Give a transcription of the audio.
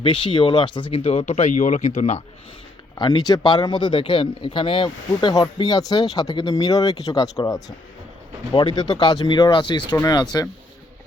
বেশি ইয়েলো আসতেছে, কিন্তু অতটা ইয়েলো কিন্তু না। আর নিচের পাড়ের মধ্যে দেখেন, এখানে পুরোটাই হট পিঙ্ক আছে, সাথে কিন্তু মিররের কিছু কাজ করা আছে। বডিতে তো কাজ মিরর আছে, স্টোনের আছে।